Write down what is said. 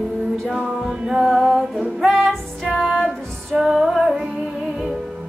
You don't know the rest of the story.